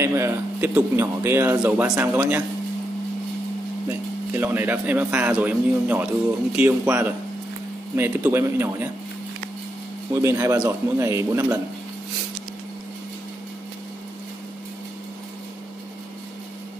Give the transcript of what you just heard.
Em tiếp tục nhỏ cái dầu balsam các bác nhé. Đây, cái lọ này em đã pha rồi, em như nhỏ từ hôm kia hôm qua rồi. Hôm nay tiếp tục em nhỏ nhé. Mỗi bên 2-3 giọt, mỗi ngày 4-5 lần.